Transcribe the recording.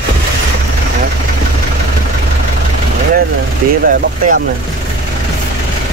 Đấy. Hết rồi, tí về bóc tem này.